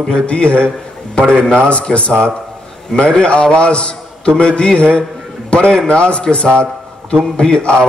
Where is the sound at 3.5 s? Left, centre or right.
Left.